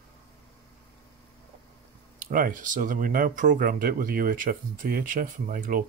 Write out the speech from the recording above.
Right, so then we now programmed it with UHF and VHF and my low